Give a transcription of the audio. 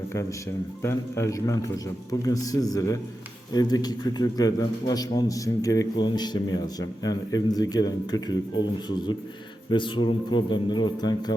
Kardeşlerim, ben Ercüment Hoca. Bugün sizlere evdeki kötülüklerden ulaşmanız için gerekli olan işlemi yazacağım. Yani evinize gelen kötülük, olumsuzluk ve sorun problemleri ortadan